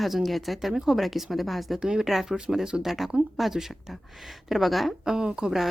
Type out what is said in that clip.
भाजून घ्यायचं आहे. तर मी खोबरा किसमध्ये भाजलं, तुम्ही ड्रायफ्रूट्समध्ये सुद्धा टाकून भाजू शकता. तर बघा, खोबरा.